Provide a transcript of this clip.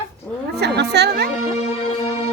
Asera de.